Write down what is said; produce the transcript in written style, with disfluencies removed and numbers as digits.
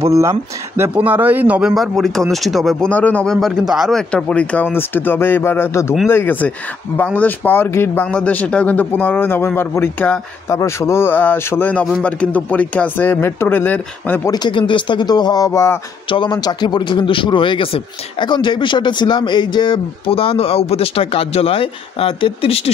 বললাম যে 15ই নভেম্বর পরীক্ষা অনুষ্ঠিত হবে। 15ই নভেম্বর কিন্তু আরও একটা পরীক্ষা অনুষ্ঠিত হবে। এবার একটা ধুম লেগে গেছে। বাংলাদেশ পাওয়ার গ্রিড বাংলাদেশ, এটাও কিন্তু 15ই নভেম্বর পরীক্ষা। তারপর 16ই নভেম্বর কিন্তু পরীক্ষা আছে মেট্রো রেলের, মানে পরীক্ষা কিন্তু স্থগিত হওয়া বা চলমান চাকরি পরীক্ষা কিন্তু শুরু হয়ে গেছে। এখন যে বিষয়টা ছিলাম, এই যে প্রধান উপদেষ্টা কার্যালয় 33টি।